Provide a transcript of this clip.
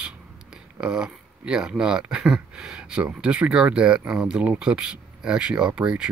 Yeah, not. So disregard that. The little clips actually operate.